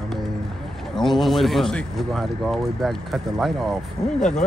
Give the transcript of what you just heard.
Only one way to find out. We're going to have to go all the way back and cut the light off. We ain't got to go.